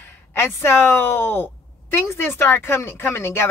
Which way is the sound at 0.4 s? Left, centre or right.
Left.